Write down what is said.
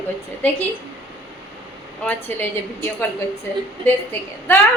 করছে, দেখি আমার ছেলে এই যে ভিডিও কল করছে দেশ থেকে। দাও।